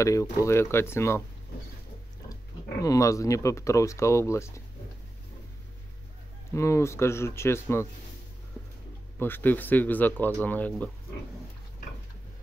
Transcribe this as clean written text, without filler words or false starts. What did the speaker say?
У кого яка ціна. Ну, у нас Дніпропетровська область. Ну, скажу чесно, почти всіх заказано, якби.